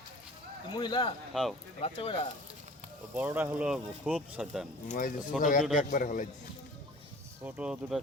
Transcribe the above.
মহিলা। খাও। বাচ্চা কয়টা? ও বড়টা হলো খুব শয়তান, ছোট দুটো একবারে ফেলাই। ছোট দুটো।